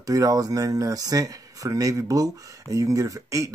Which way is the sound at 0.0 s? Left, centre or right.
Right.